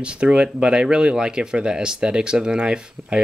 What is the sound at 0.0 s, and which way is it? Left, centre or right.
Speech, right.